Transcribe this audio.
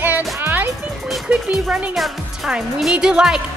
And I think we could be running out of time. We need to